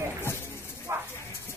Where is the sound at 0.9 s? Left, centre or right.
Right.